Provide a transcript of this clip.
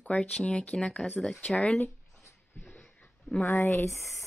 Quartinho aqui na casa da Charlie. Mas.